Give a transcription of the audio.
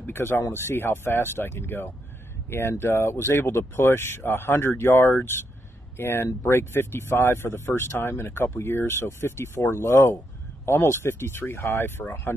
Because I want to see how fast I can go. And was able to push 100 yards and break 55 for the first time in a couple years. So 54 low, almost 53 high for 100.